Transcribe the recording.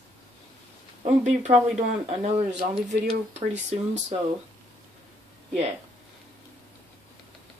I'm gonna be probably doing another zombie video pretty soon, so yeah.